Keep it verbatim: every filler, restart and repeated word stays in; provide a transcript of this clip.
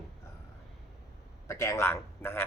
ตะแกรงหลังนะฮะ